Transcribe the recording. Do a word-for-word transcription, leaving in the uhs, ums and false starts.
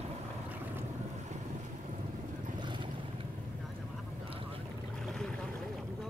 Cái sao má không gỡ thôi. Yên tâm để rộng xuống.